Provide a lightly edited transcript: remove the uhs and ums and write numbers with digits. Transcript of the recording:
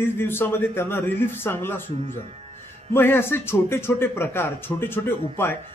दिवसामध्ये त्यांना रिलीफ चांगला सुरू झाला. मग हे असे छोटे छोटे प्रकार, छोटे छोटे उपाय.